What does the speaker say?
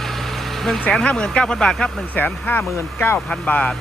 159,000 บาทครับ 159,000 บาท